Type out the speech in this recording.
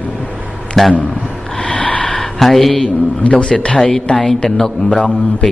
ហ្នឹងហើយ។ លោកសេដ្ឋីតែងតែនឹកម្រងពី